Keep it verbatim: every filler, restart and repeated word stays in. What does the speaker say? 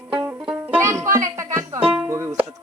গান কন, একটা গান কন। কবি উস্তাদ।